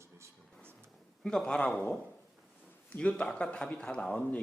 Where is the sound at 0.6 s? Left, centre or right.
Right.